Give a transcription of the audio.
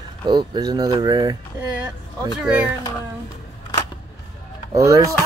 Oh, there's another rare. Yeah, ultra rare. Oh, there's.